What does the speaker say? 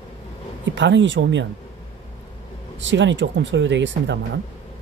이 반응이 좋으면 시간이 조금 소요되겠습니다만.